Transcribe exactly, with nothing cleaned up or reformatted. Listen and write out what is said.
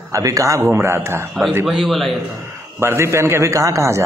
अभी कहाँ घूम रहा था? वर्दी वही वाला ये था। वर्दी पहन के अभी कहाँ कहाँ जा?